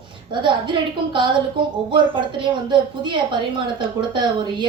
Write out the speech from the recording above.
அதாவது அதிரடிக்கும் காதலுக்கும் ஒவ்வொரு படத்துலையும் வந்து புதிய பரிமாணத்தை கொடுத்த ஒரு.